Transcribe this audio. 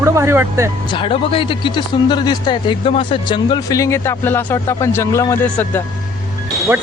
एवढं भारी वाटतंय. झाडं बघा इथे किती सुंदर दिसत आहेत, एकदम असं जंगल फिलिंग येतं आपल्याला, असं वाटतं आपण जंगलामध्ये सध्या. वट.